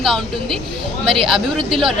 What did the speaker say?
ఉంటుంది. మరి అభివృద్ధిలో.